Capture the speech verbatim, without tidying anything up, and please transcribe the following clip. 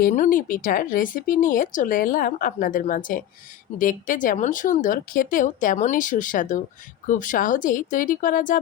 বেনুনি পিঠার রেসিপি নিয়ে চলে এলাম আপনাদের মাঝে। দেখতে যেমন সুন্দর, খেতেও তেমনই সুস্বাদু। খুব সহজেই তৈরি করা যাবে।